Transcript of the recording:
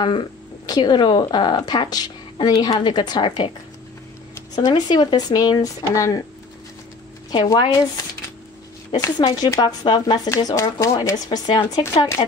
Cute little patch. And then you have the guitar pick. So let me see what this means. And then, okay, why is... This is my Jukebox Love Messages Oracle. It is for sale on TikTok,